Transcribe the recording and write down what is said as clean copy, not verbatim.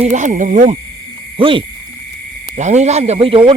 นี่ลั่นนะผู้ชม เฮ้ย หลังนี้ลั่นแต่ไม่โดน